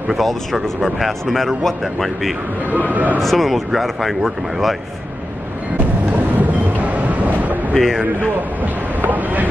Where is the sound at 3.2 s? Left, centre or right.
Centre.